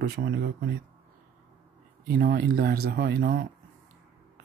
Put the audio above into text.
رو شما نگاه کنید، اینا، این لرزه ها، اینا.